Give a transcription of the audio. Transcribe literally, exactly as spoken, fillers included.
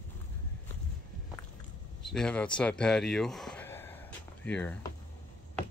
So you have outside patio here.